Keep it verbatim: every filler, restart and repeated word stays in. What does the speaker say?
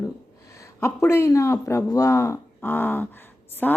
అప్పుడైనా ప్రభువా, ఆ.